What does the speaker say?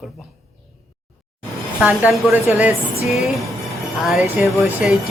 করবো। স্নান টান করে চলে এসেছি, আর এসে বসে এই।